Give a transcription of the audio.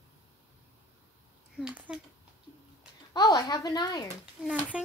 Nothing. Oh, I have an iron. Nothing.